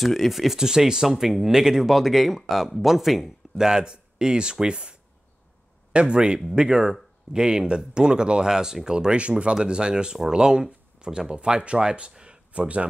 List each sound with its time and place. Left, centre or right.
0.0 s speech: centre
0.6 s speech: centre
3.5 s speech: centre
5.9 s speech: right
12.5 s speech: right